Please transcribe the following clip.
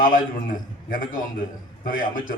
Knowledge ஒன்று எனக்கும் வந்து துறை அமைச்சர்.